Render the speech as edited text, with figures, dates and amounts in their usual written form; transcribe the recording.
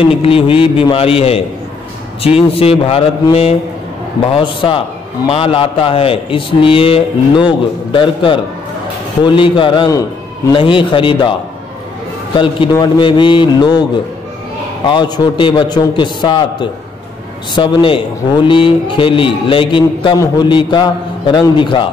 निकली हुई बीमारी है। चीन से भारत में बहुत सा माल आता है, इसलिए लोग डरकर होली का रंग नहीं खरीदा। कल किनवट में भी लोग और छोटे बच्चों के साथ सबने होली खेली, लेकिन कम होली का रंग दिखा।